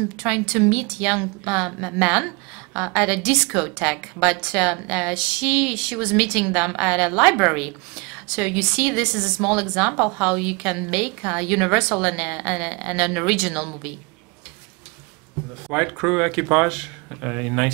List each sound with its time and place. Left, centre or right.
0.0 s a woman's voice: centre
15.4 s a sound: right
15.7 s a woman's voice: centre